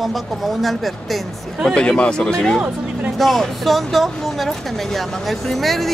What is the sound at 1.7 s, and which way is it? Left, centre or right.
Speech, centre.